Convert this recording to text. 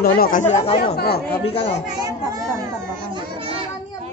No, kasih akal no, no, kami kan no.